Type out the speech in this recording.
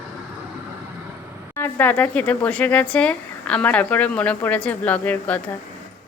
আর দাদা খেতে বসে গেছে। আমার তারপরে মনে পড়েছে ব্লগের কথা।